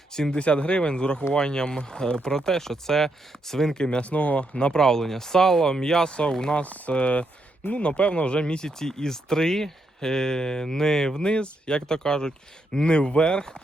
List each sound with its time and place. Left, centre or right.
0.3 s speech: left; by 3.8 s centre
3.8 s speech: left
4.0 s speech: left
4.5 s speech: left
4.8 s speech: centre
6.1 s speech: left
6.6 s speech: left
8.8 s speech: centre
11.2 s speech: left